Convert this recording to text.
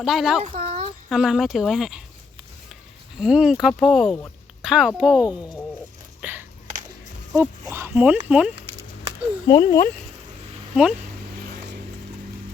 ได้แล้ว เอามาแม่ถือไว้ให้ ข้าวโพด ข้าวโพด อุ๊บหมุนหมุน หมุนหมุน หมุน